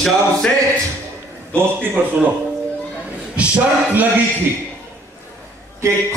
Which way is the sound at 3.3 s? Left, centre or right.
Right.